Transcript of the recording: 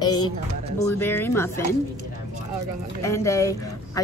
A blueberry muffin and a